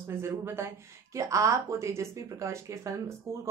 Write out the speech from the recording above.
में जरूर बताएं कि आपको तेजस्वी प्रकाश के फिल्म स्कूल।